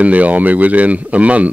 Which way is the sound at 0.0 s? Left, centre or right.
Right.